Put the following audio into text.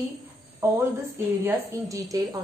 All these areas in detail.